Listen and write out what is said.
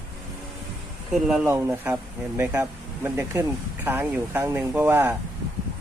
ขึ้นแล้วลงนะครับ เห็นไหมครับ มันจะขึ้นค้างอยู่ครั้งหนึ่งเพราะว่า